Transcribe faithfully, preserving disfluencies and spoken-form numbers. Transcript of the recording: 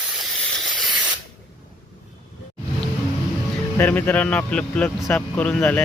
तर मित्रांनो, आपलं प्लग साफ करून झालं.